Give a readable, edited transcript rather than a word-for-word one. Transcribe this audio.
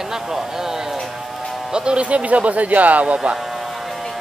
Enak kok. Kok turisnya bisa bahasa Jawa, Pak?